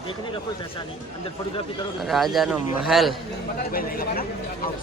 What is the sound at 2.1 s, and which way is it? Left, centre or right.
Speech, centre.